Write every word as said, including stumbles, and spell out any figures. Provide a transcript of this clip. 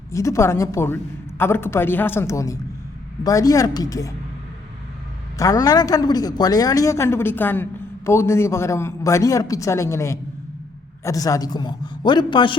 ഇത് പറഞ്ഞപ്പോൾ അവർക്ക് പരിഹാസം തോന്നി. ബലിയർപ്പിക്കേ, കള്ളനെ കണ്ടുപിടിക്കുക, കൊലയാളിയെ കണ്ടുപിടിക്കാൻ പോകുന്നതിന് പകരം ബലിയർപ്പിച്ചാൽ എങ്ങനെ അത് സാധിക്കുമോ? ഒരു പശു.